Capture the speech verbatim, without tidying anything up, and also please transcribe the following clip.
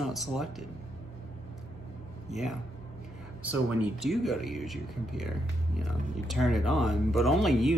Not selected. Yeah. So when you do go to use your computer, you know, you turn it on, but only you